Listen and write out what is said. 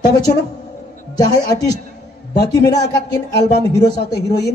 ᱛᱚᱵᱮ ᱪᱚᱞᱚ, ᱡᱟᱦᱟᱸᱭ ᱟᱨᱴᱤᱥᱴ ᱵᱟᱹᱠᱤ ᱢᱮᱱᱟᱜ ᱟᱠᱟᱫ ᱠᱤᱱ ᱮᱞᱵᱟᱢ ᱦᱤᱨᱳ ᱥᱟᱶᱛᱮ ᱦᱤᱨᱳᱭᱤᱱ᱾